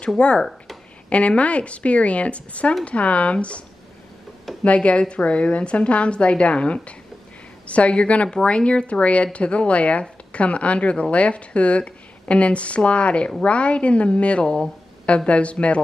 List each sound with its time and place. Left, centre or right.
0.2 s speech: left
4.6 s speech: left
14.4 s speech: centre
15.0 s speech: left